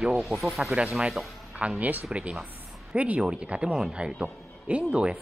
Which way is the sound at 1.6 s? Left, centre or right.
Right.